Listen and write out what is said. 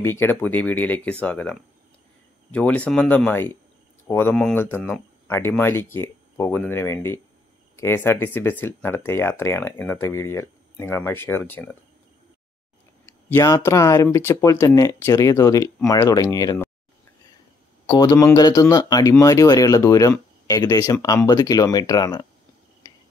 ബിക്കയുടെ പുതിയ വീഡിയോയിലേക്ക് സ്വാഗതം. ജോലി സംബന്ധമായി കോതമംഗലത്തു നിന്നും അടിമാലിക്ക് പോകുന്നതിന് വേണ്ടി KSRTC ബസ്സിൽ നടത്തിയ യാത്രയാണ് ഇന്നത്തെ വീഡിയോയിൽ നിങ്ങളുമായി ഷെയർ ചെയ്യുന്നത്. യാത്ര ആരംഭിച്ചപ്പോൾ തന്നെ ചെറിയ തോതിൽ മഴ തുടങ്ങിയിരുന്നു. കോതമംഗലത്തുനിന്ന് അടിമാലി വരെയുള്ള ദൂരം ഏകദേശം 50 കിലോമീറ്ററാണ്.